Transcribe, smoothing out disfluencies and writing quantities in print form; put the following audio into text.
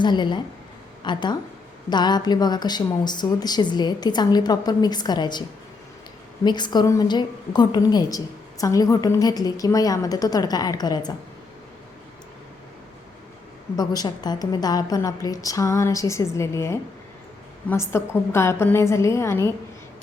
झालेला आहे. आता डाळ आपली बघा कशी मऊसूद शिजली आहे. ती चांगली प्रॉपर मिक्स करायची. मिक्स करून म्हणजे घोटून घ्यायची. चांगली घोटून घेतली की मग यामध्ये तो तडका ॲड करायचा. बघू शकता तुम्ही, डाळ पण आपली छान अशी शिजलेली आहे मस्त, खूप गाळ पण नाही झाली आणि.